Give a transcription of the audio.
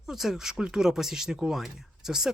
Ну, це ж культура пасічникування. Це все.